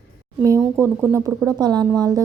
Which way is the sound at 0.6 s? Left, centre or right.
Centre.